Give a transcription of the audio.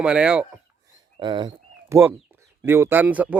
มาแล้ว พวกดิวตันพวก